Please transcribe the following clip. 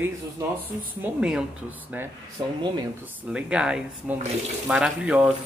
Os nossos momentos, né? São momentos legais, momentos maravilhosos.